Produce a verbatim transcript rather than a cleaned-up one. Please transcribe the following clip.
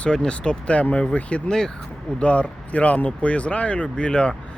Сьогодні з топ-теми вихідних удар Ірану по Ізраїлю біля.